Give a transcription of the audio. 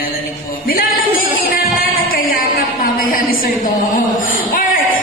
Niyo po. Nilalagay kailangan ng kayakap mamaya ni Sir Dom. Alright.